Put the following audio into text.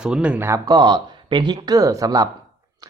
01 นะครับ ก็เป็น trigger สำหรับ